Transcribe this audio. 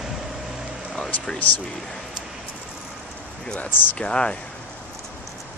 That looks pretty sweet. Look at that sky.